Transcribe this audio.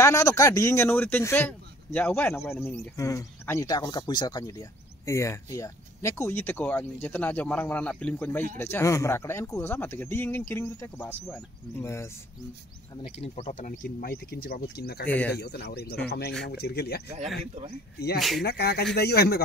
Jana do ka diyeng ge nuri teñ pe. Ja, hobaena, hobaena mining ge. Añ eta ko leka poisa kañ idiya. Iya. Iya. Neku iyi teko añ jetna jo marang marang na film koñ bai keda cha, camera keda enku sama tege diyeng geñ kiring te ko bas hobaena. Bas. Ando nekinin photo tana, nikin mai tekin chi babu tekin na ka kaji daiyo tana auri endo kame ina bu chirgel ya. Iya, ina ka kaji daiyo endo.